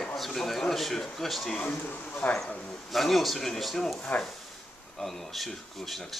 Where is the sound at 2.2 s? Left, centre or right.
Left.